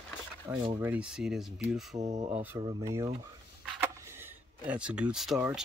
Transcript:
I already see this beautiful Alfa Romeo. That's a good start.